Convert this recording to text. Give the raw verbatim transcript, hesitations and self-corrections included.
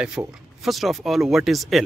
four. First of all, what is L?